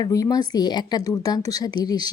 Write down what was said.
রুই মাছ দিয়ে একটা দুর্দান্ত স্বাদের রেসিপি।